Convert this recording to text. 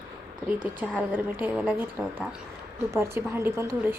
तर इथे चहा वगैरे मी ठेवायला घेतला होता. दुपारची भांडी पण थोडीशी.